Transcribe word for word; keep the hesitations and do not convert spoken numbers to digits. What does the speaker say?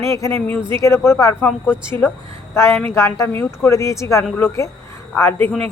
এখানে মিউজিকের ওপর পারফর্ম করছিল, তাই আমি গানটা মিউট করে দিয়েছি গানগুলোকে। আর দেখুন।